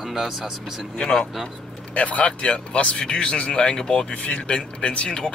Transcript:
Anders, hast ein bisschen hier. Genau. Ne? Er fragt ja, was für Düsen sind eingebaut, wie viel Benzindruck.